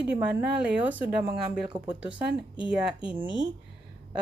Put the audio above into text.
Di mana Leo sudah mengambil keputusan, ia ini.